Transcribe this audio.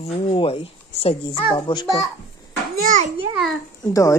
Ой, садись, бабушка. Да.